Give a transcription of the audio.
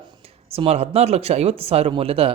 ಸುಮಾರು 16,50,000 ಮೌಲ್ಯದ.